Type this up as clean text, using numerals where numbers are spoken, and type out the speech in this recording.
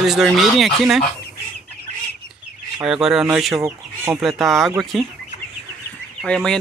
Eles dormirem aqui, né? Aí agora à noite eu vou completar a água aqui. Aí amanhã.